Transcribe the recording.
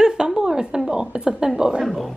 Is it a thimble or a thimble? It's a thimble, right? Thimble.